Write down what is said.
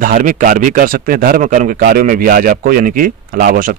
धार्मिक कार्य भी कर सकते हैं। धर्म कर्म के कार्यों में भी आज आपको यानी कि लाभ हो सकता।